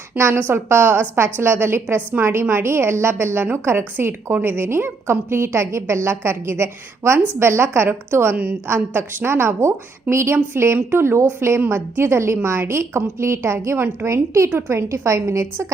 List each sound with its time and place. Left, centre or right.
0.3 s a woman's voice: right